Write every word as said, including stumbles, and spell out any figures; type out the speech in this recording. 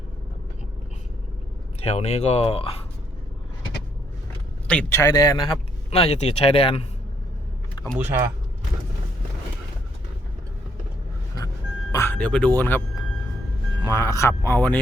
แถวนี้ก็ ติดชายแดนนะครับ น่าจะติดชายแดน กัมพูชา อ่ะเดี๋ยวไปดูกันครับ มาขับเอาวันนี้